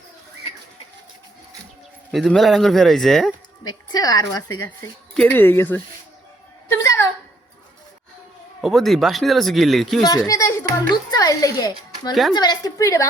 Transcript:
এই তো মেলা আঙ্গুর ফের হয়েছে। দেখছো, আরো আছে গাছে। কেরি হয়ে গেছে। তুমি জানো। ও বৌদি, বাসনি দিলেছে কি লেগে? কি হয়েছে? বাসনি দিয়েছি তোমার লুচ্চা বাইর লেগে। তোমার কেন? লুচ্চা বাইর আজকে পিড়ে।